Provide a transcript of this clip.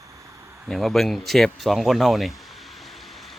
เนี่ยมาเบิ่งเชฟสองคนเฮานี่